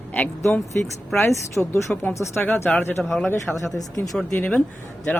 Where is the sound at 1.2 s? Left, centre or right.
Left.